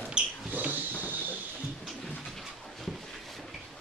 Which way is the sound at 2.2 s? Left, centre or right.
Centre.